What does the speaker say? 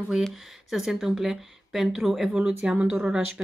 Nevoie să se întâmple pentru evoluția amândurora și.